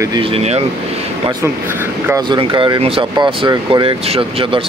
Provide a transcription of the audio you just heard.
Ridici din el. Mai sunt cazuri în care nu se apasă corect și atunci doar.